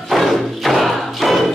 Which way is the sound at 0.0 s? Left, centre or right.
Centre.